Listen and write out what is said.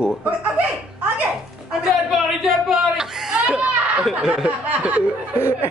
Okay. Dead body, dead body!